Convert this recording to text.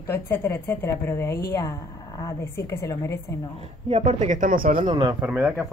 Etcétera, etcétera, pero de ahí a decir que se lo merece, no. Y aparte que estamos hablando de una enfermedad que ha